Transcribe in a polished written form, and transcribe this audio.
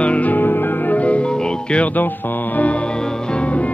Au cœur d'enfant.